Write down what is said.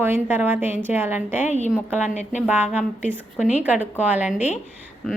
పోయిన తర్వాత ఏం చేయాలంటే ఈ ముక్కలన్నిటిని బాగా పిసుకుని కడుక్కోవాలండి.